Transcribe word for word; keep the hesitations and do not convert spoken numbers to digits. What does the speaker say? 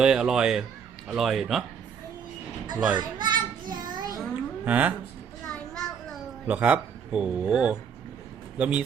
ยอร่อย อร่อยเนาะ อร่อย มากเลย ฮะ อร่อยมากเลย เหรอครับโห แล้วมี